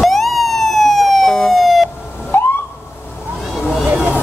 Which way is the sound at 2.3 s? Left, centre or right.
Left.